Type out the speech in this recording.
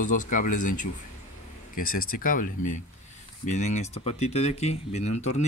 Los dos cables de enchufe, que es este cable, miren. Viene en esta patita de aquí, viene un tornillo.